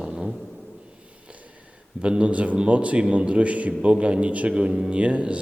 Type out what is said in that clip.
Będąc w mocy i mądrości Boga, niczego nie